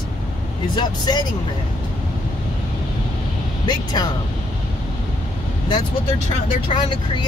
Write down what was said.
is upsetting that. Big time. That's what they're trying. They're trying to create.